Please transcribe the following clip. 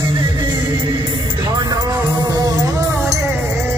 ଧନରେ।